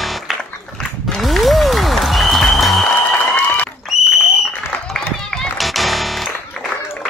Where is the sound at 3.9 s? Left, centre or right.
Centre.